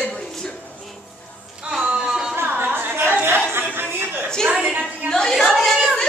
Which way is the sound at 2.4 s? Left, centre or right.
Right.